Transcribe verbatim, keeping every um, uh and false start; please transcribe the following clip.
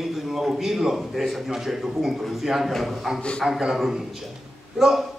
Di un nuovo Pirlo interessa fino a un certo punto, così anche alla, anche, anche alla provincia. Però